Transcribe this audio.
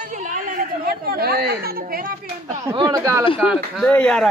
ہن گل کر۔ دے یار۔